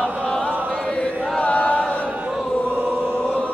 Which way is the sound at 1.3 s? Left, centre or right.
Left.